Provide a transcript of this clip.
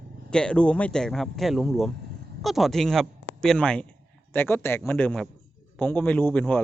แกะดูไม่แตกนะครับ แค่หลวมๆก็ถอดทิ้งครับ เปลี่ยนใหม่ แต่ก็แตกเหมือนเดิมครับ ผมก็ไม่รู้เป็นเพราะ